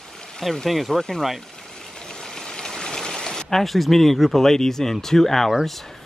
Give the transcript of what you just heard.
Everything is working right. Ashley's meeting a group of ladies in 2 hours.